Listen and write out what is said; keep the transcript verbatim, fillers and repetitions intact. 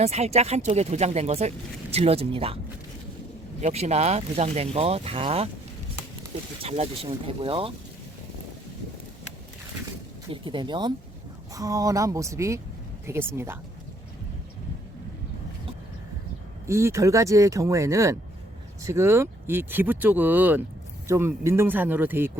살짝 한쪽에 도장된 것을 질러줍니다. 역시나 도장된 거 다 이렇게 잘라주시면 되고요. 이렇게 되면 환한 모습이 되겠습니다. 이 결가지의 경우에는 지금 이 기부 쪽은 좀 민둥산으로 돼 있고.